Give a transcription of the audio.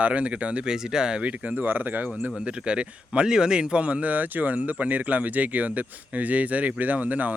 அரவிந்த் கிட்ட வந்து பேசிட்டு வீட்டுக்கு வந்து வர்றதுக்காக வந்து வந்துட்டு இருக்காரு. மல்லி வந்து இன்ஃபார்ம் வந்து பண்ணியிருக்கலாம் விஜய்க்கு வந்து, விஜய் சார் இப்படி தான் வந்து நான்.